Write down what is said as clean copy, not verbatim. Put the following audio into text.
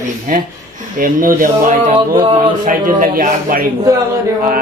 হ্যাঁ, এমনেও দেখবা, এটা বহুত মানুষ সাহায্যর লাগি আগ বাড়িব।